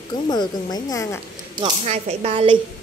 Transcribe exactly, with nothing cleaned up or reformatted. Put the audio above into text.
Cứng mười cần mấy ngang ạ. Ngọn hai phẩy ba ly.